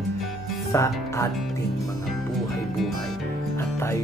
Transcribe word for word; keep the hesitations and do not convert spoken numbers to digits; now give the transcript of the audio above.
sa ating mga buhay-buhay at tayo.